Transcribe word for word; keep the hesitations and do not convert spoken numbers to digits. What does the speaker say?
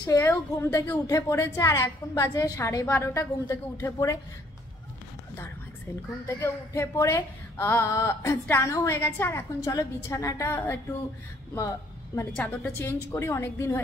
সেও ঘুম থেকে উঠে পড়েছে। আর এখন বাজে সাড়ে বারোটা। ঘুম থেকে উঠে পড়ে, দাঁড়াও এক সেকেন্ড, ঘুম থেকে উঠে পড়ে স্নানও হয়ে গেছে। আর এখন চলো বিছানাটা একটু মানে চাদরটা চেঞ্জ করি, অনেক দিন হয়ে।